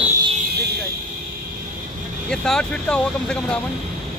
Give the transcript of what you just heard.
देखिए गाइस, ये 60 फीट का होगा कम से कम रावण।